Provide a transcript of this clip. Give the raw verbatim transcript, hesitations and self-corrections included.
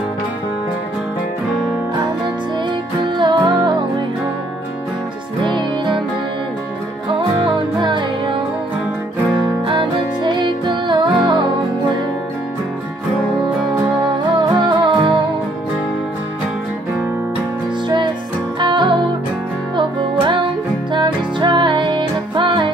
I'ma take the long way home. Just need a minute on my own. I'ma take the long way home. Stressed out, overwhelmed, I'm just trying to find.